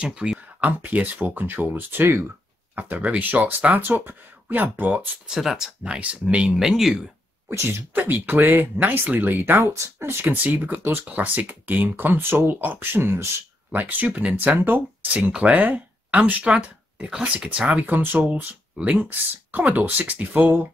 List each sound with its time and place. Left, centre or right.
0.0 s speech: centre
0.6 s speech: right
2.7 s speech: right
5.3 s speech: centre
5.9 s speech: right
6.6 s speech: centre
7.9 s speech: right
10.2 s speech: right
11.1 s speech: right